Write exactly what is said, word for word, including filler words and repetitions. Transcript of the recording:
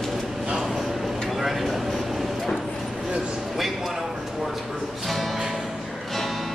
No. Other end of it. Yes. Wing one over towards Bruce.